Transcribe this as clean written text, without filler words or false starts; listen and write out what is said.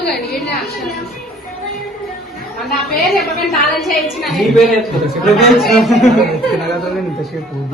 నా పేరు చెప్పకండి, తాళం చేయించిన. నీ పేరే చెప్తున్నా. ఇంతసేపు.